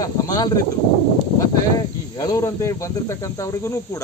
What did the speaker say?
ಹಮಾಲರಿದ್ರು. ಮತ್ತೆ ಈ ಹೇಳೋರು ಅಂತ ಹೇಳಿ ಬಂದಿರತಕ್ಕಂಥವ್ರಿಗೂ ಕೂಡ.